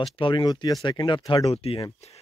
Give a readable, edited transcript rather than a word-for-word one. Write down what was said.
First flowering होती है, second और थर्ड होती है।